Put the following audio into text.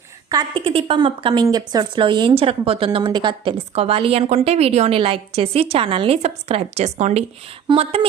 కార్తీక దీపం అప్కమింగ్ ఎపిసోడ్స్లో ఏం జరగబోతుందో ముందుగా తెలుసుకోవాలి అనుకుంటే వీడియోని లైక్ చేసి ఛానల్ని సబ్స్క్రైబ్ చేసుకోండి. మొత్తం.